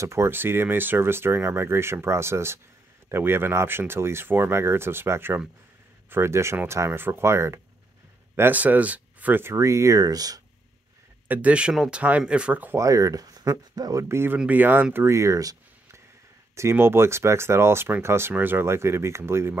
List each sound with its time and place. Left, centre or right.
0.0 s speech: right
8.4 s speech: right
11.2 s speech: centre
12.7 s speech: right
14.0 s speech: right
15.1 s a sound: right
16.5 s speech: right